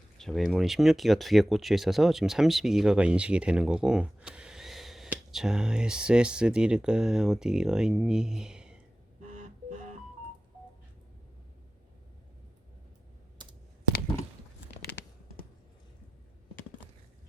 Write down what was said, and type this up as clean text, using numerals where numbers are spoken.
자, 메모리 16기가 두 개 꽂혀 있어서 지금 32기가가 인식이 되는 거고, 자, SSD가 어디가 있니?